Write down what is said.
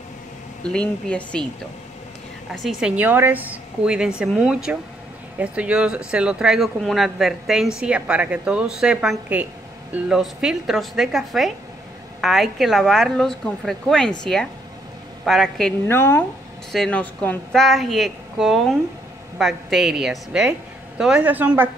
Limpiecito. Así, señores, cuídense mucho. Esto yo se lo traigo como una advertencia para que todos sepan que los filtros de café hay que lavarlos con frecuencia para que no se nos contagie con bacterias, ¿ve? Todas esas son bacterias.